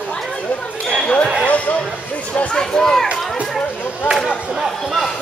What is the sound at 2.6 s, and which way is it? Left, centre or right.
Run, centre.